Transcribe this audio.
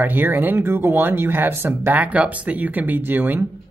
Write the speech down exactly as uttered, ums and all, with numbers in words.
Right here, and in Google One, you have some backups that you can be doing.